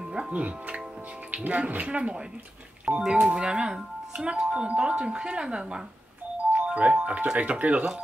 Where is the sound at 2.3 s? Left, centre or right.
Right.